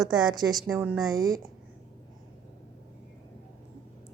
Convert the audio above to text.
తయారు చేసినవి ఉన్నాయి.